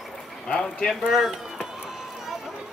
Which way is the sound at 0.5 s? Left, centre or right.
Centre.